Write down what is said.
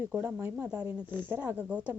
ಕೂಡ ಮಹಿಮಾ ದಾರಿಯನ್ನು ತುಳಿತಾರೆ. ಆಗ ಗೌತಮ್.